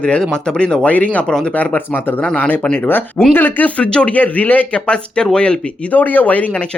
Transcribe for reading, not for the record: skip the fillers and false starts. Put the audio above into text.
தெரியாது. மற்றபடி இந்த ஒயரிங் அப்புறம் வந்து பேர் பார்ட்ஸ் மாத்துறதுனா நானே பண்ணிடுவேன். உங்களுக்கு ஃப்ரிட்ஜோடைய relay, capacitor, OLP இதோடைய ஒயரிங் கனெக்ஷன்.